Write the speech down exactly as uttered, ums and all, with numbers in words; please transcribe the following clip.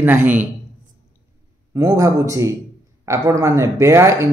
ନାହିଁ। ମୁଁ ଭାବୁଛି ଆପଣମାନେ ବେଆ।